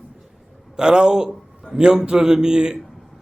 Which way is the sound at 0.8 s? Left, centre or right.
Centre.